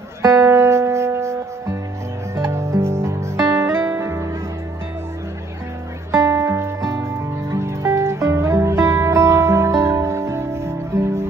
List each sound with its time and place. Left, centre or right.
0.2 s music: right
6.1 s music: right